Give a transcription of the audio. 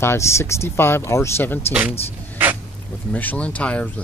565 R17s with Michelin tires.